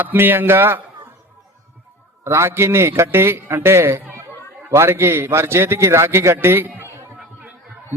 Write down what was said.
ఆత్మీయంగా రాఖీని కట్టి, అంటే వారి చేతికి రాఖీ కట్టి.